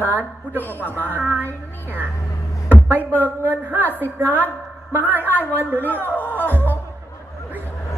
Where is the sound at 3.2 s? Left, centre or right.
Right.